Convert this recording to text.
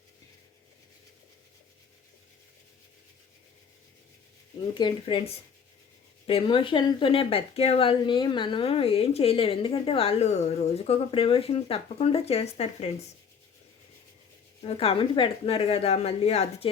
ఇంకేంటి ఫ్రెండ్స్, ప్రమోషన్లతోనే బతికే వాళ్ళని మనం ఏం చేయలేము. ఎందుకంటే వాళ్ళు రోజుకొక ప్రమోషన్ తప్పకుండా చేస్తారు ఫ్రెండ్స్. కామెంట్ పెడుతున్నారు కదా మళ్ళీ అది.